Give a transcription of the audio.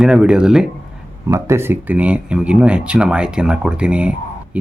ಮುಂದಿನ ವಿಡಿಯೋದಲ್ಲಿ ಮತ್ತೆ ಸಿಗ್ತೀನಿ, ನಿಮಗಿನ್ನೂ ಹೆಚ್ಚಿನ ಮಾಹಿತಿಯನ್ನು ಕೊಡ್ತೀನಿ.